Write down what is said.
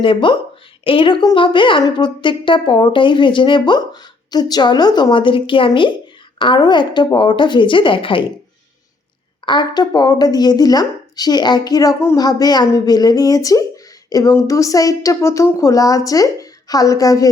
নেব। এইরকমভাবে আমি প্রত্যেকটা পরোটাই ভেজে নেব। তো চলো তোমাদেরকে আমি আরও একটা পরোটা ভেজে দেখাই। আর একটা পরোটা দিয়ে দিলাম, সেই একই রকমভাবে আমি বেলে নিয়েছি এবং দু সাইডটা প্রথম খোলা আছে, হালকা।